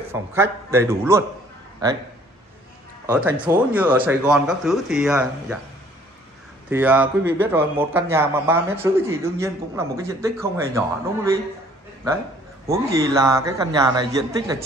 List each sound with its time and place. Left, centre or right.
0.1 s a man's voice: centre
3.1 s speech: centre
6.7 s a man's voice: centre
12.6 s a man's voice: centre